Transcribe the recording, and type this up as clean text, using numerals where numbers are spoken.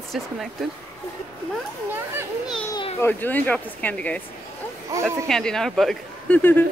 It's disconnected. Oh, Julian dropped his candy, guys. That's a candy, not a bug.